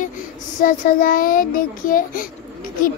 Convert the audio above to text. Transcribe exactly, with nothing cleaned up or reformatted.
सजाए देखिए।